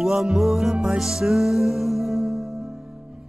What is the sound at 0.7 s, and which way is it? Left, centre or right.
Music, centre.